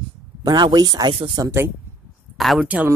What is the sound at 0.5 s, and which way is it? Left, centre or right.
Speech, right.